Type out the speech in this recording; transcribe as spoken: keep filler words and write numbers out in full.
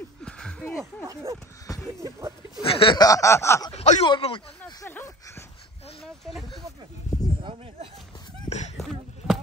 അയ്യോ, ഒരെണ്ണം പോയി.